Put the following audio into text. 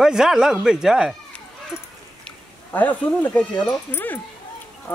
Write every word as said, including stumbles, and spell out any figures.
पैसा लगबै छै। आयो सुनू ने, कहै छी हेलो।